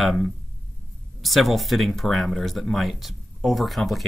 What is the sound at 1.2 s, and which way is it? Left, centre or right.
Speech, centre.